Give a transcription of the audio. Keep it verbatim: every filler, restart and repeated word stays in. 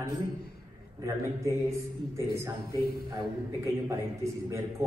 Realmente es interesante, hago un pequeño paréntesis, ver cómo